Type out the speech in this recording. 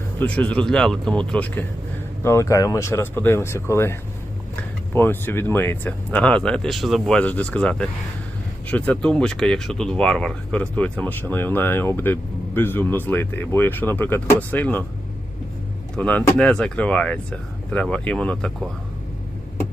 Тут щось розляли, тому трошки наликаю. Ми ще раз подивимося, коли повністю відмиється. Ага, знаєте, що забуваю завжди сказати? Що ця тумбочка, якщо тут варвар користується машиною, вона його буде безумно злити. Бо якщо, наприклад, тако сильно, то вона не закривається. Треба іменно тако.